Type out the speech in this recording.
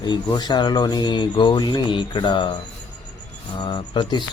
ఈ గోశాలలోని గోవుల్ని ఇక్కడ ప్రతి.